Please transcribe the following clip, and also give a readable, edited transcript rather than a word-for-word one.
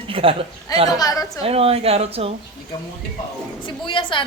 Ay, no, carrots, oh. Ayun oh, may carrots oh. May kamote pa oh. Sibuyas.